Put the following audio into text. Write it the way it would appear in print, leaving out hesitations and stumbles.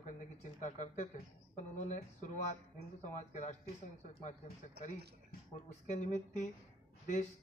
करने की चिंता करते थे, पर उन्होंने शुरुआत हिंदू समाज के राष्ट्रीय स्वयंसेवक माध्यम से करी और उसके निमित्त ही देश।